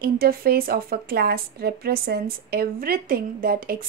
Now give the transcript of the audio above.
Interface of a class represents everything that